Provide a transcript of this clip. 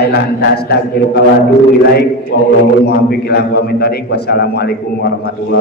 Illa anta astaghfiruka wa atubu ilaik. Wallahul muwaffiq ila aqwamit thoriq. Wassalamualaikum warahmatullahi.